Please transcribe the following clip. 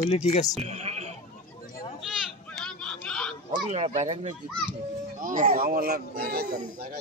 ঠিক আছে।